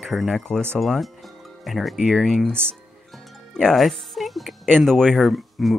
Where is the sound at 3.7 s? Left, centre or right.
Centre.